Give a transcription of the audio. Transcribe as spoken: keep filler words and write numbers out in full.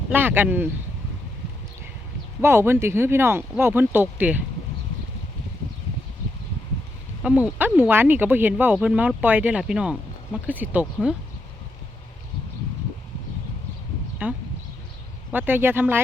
ลากอัน เว้าเพิ่นติฮื้อพี่น้องเว้าเพิ่นตกติ ว่าหมู่เอ้ยหมู่วานนี่ก็บ่เห็นเว้าเพิ่นมาปล่อยเด้อล่ะพี่น้องมันคือสิตกหือ เอ้า ว่าแต่อย่าทำลาย